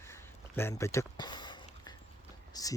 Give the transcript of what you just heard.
แล่นไปจัก